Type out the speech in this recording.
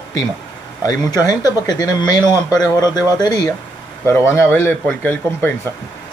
Óptima. Hay mucha gente pues que tiene menos amperes horas de batería, pero van a ver por qué él compensa.